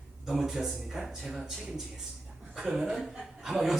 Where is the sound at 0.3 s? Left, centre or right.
Centre.